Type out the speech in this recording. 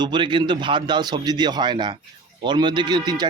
দুপুরে কিন্তু ভাত ডাল সবজি দিয়ে হয় না, ওর মধ্যে কিন্তু তিন চার।